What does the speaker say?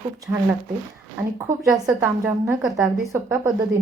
खूप छान लागते आणि खूप जास्त तामझाम न करता अगदी सोप्या पद्धतीने.